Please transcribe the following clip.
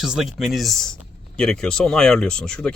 Hızla gitmeniz gerekiyorsa onu ayarlıyorsunuz. Şuradaki